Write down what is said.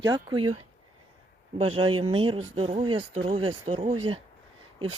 Дякую. Бажаю миру, здоров'я, здоров'я, здоров'я. І